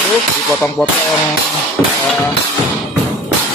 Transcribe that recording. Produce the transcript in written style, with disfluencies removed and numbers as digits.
Dipotong-potong.